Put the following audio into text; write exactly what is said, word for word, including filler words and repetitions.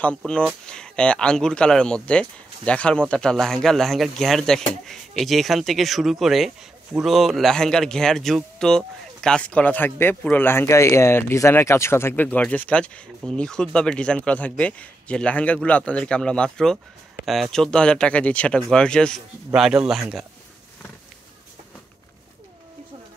সম্পূর্ণ আঙ্গুর কালারের মধ্যে দেখার মতো একটা লেহেঙ্গা। লেহেঙ্গার ঘের দেখেন, এই যে এখান থেকে শুরু করে পুরো লেহেঙ্গার ঘের যুক্ত কাজ করা থাকবে, পুরো লেহেঙ্গায় ডিজাইনের কাজ করা থাকবে, গর্জিয়াস কাজ এবং নিখুঁতভাবে ডিজাইন করা থাকবে। যে লেহেঙ্গাগুলো আপনাদেরকে আমরা মাত্র চোদ্দো হাজার টাকা দিচ্ছি, একটা গর্জিয়াস ব্রাইডাল লেহেঙ্গা।